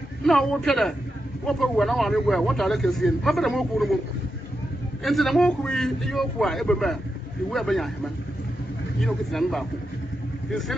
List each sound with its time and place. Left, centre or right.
0.2 s a man's voice: centre
5.0 s a man's voice: centre
9.0 s a man's voice: centre